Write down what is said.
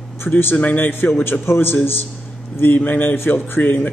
Produces a magnetic field which opposes the magnetic field creating the